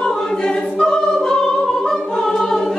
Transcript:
Молодец.